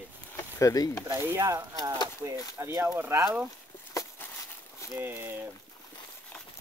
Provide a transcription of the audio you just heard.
Feliz. Traía, pues había ahorrado.